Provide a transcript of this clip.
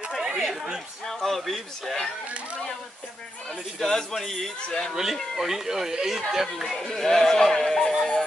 The Beebs. Oh, Beebs, yeah. He does when he eats, yeah. Really? Oh, yeah, he definitely. Yeah.